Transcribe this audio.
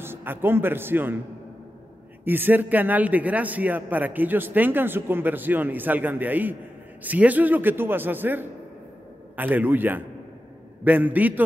A conversión y ser canal de gracia para que ellos tengan su conversión y salgan de ahí. Si eso es lo que tú vas a hacer, aleluya. Bendito.